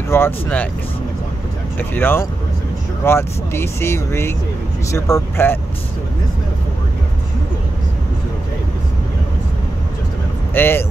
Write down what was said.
What's next? If you don't, watch DC League Super Pets. It